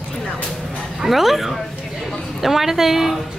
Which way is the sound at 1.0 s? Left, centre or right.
Centre.